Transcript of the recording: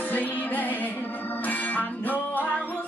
Say that I know I will.